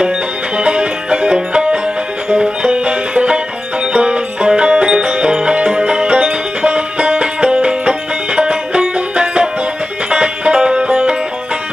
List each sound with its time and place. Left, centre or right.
0.6 s music: right